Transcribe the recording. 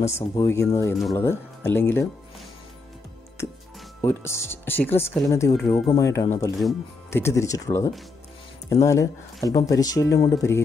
സംഭവിക്കുന്നത് എന്നുള്ളത്, അല്ലെങ്കിൽ ഒരു ശീഘ്രസ്ഖലനത്തെ ഒരു രോഗമായിട്ടാണ് പലരും തെറ്റിദ്ധരിച്ചിട്ടുള്ളത്. എന്നാൽ അല്പം പരിശീലനം കൊണ്ട്.